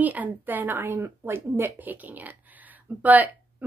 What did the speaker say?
And then I'm like nitpicking it. But